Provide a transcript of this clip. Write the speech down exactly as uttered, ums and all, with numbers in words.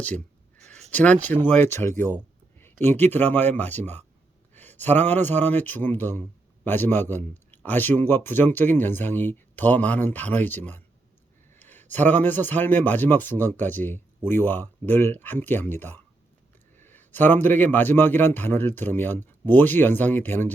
헤어짐, 친한 친구와의 절교, 인기 드라마의 마지막, 사랑하는 사람의 죽음 등 마지막은 아쉬움과 부정적인 연상이 더 많은 단어이지만 살아가면서 삶의 마지막 순간까지 우리와 늘 함께합니다. 사람들에게 마지막이란 단어를 들으면 무엇이 연상이 되는지.